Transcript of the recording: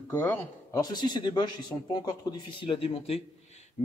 Corps. Alors ceci c'est des Bosch, ils sont pas encore trop difficiles à démonter.